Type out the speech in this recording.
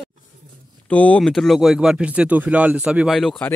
तो मित्र लोगों एक बार फिर से तो फिलहाल सभी भाई लोग खा रहे।